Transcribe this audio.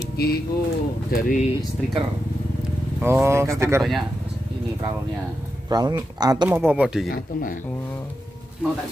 Iki ku dari striker. Striker Oh, stiker. Kan banyak ini pralonnya. Pralon atom apa-apa di iki? Atom, Mas. Oh. Mau tak.